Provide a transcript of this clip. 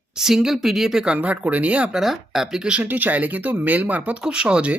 Single পিডিএফে convert করে নিয়ে আপনারা অ্যাপ্লিকেশনটি চাইলে কিন্তু মেল মারফত খুব সহজে।